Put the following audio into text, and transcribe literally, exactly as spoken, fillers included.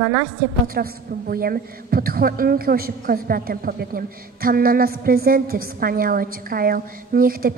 Dwanaście potraw spróbujemy, pod choinkę szybko z bratem pobiegniemy. Tam na nas prezenty wspaniałe czekają. Niech te